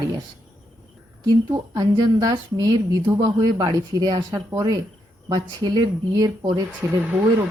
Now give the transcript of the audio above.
আসে। কিন্তু অঞ্জন দাস মেয়ের বিধবা হয়ে বাড়ি ফিরে আসার পরে বা ছেলের বিয়ের পরে ছেলের বউয়েরও।